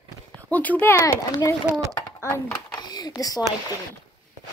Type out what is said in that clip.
Well, too bad. I'm gonna go on the slide thingy.